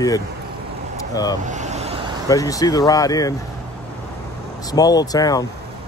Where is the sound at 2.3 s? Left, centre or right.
Centre.